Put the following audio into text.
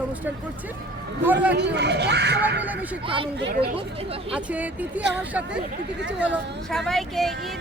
অনুষ্ঠান করছে, ঘরোয়া একটা অনুষ্ঠান, সবাই মিলে মিশে একটু আনন্দ করবো। আছে তিথি আমার সাথে, তিথি কিছু বলো। সবাইকে ঈদ।